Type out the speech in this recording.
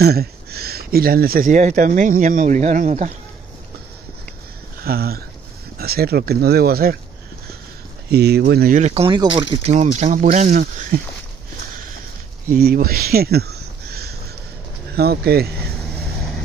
Y las necesidades también ya me obligaron acá a hacer lo que no debo hacer. Y bueno, yo les comunico porque me están apurando. Y bueno, ok.